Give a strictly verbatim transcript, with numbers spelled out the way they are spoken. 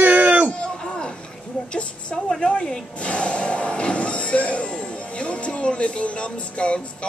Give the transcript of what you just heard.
You! Ah, you are just so annoying. So, you two little numbskulls.